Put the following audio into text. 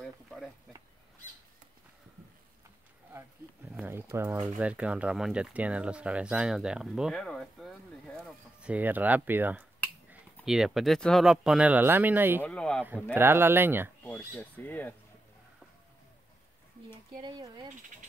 Voy a ocupar este. Aquí. Bueno, ahí podemos ver que don Ramón ya tiene los travesaños de bambú. Ligero, esto es ligero, pues. Sí, rápido. Y después de esto solo a poner la lámina y solo a poner entrar la leña. Porque sí es. Y ya quiere llover.